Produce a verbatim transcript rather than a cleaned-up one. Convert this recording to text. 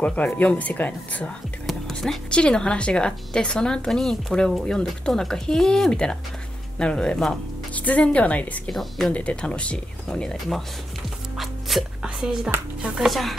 わかる読む世界のツアーって書いてますね。地理の話があって、その後にこれを読んどくとなんかへーみたいななるので、まあ必然ではないですけど、読んでて楽しい本になります。あっつ。あ、政治だ。紹介じゃん。